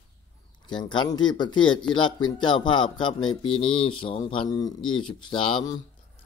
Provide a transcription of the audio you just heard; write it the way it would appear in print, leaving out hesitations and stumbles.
แข่งขันที่ประเทศอิรักเป็นเจ้าภาพครับในปีนี้ 2023